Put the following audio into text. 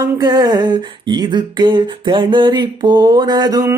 இதுக்கே திணறி போனதும்.